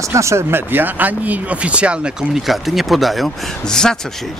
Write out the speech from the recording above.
Nasze media ani oficjalne komunikaty nie podają, za co siedzi.